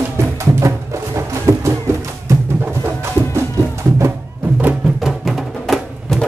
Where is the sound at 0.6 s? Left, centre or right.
Right.